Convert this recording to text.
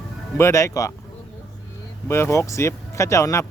เบอร์ใดเกาะ เบอร์ 60 เขาเจ้านับ